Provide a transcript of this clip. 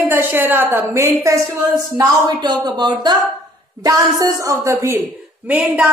Dussehra, the main festivals. Now we talk about the dances of the Bhil. Main